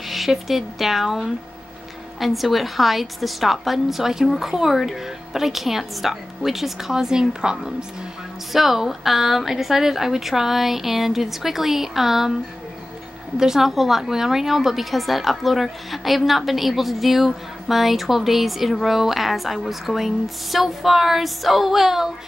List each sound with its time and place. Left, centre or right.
0.1 s a woman's voice: centre
8.5 s a woman's voice: centre
13.4 s a woman's voice: centre